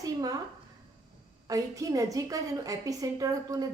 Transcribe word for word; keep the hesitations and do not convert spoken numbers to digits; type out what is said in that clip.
માં અહીંથી નજીક જ એનું એપિસેન્ટર હતું ને.